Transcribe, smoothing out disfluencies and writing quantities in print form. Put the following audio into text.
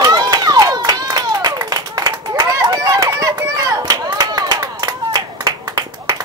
You're up, you're up, you're up, you're up.